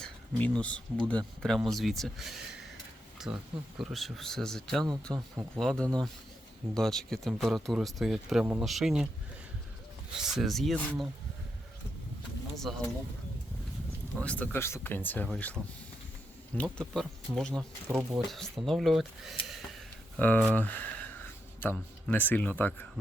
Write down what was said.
Мінус буде прямо звідси. Так, ну, коротше, все затягнуто, укладено. Датчики температури стоять прямо на шині. Все з'єднано. Ну, загалом ось така штукенція вийшла. Ну, тепер можна пробувати встановлювати. Там не сильно так.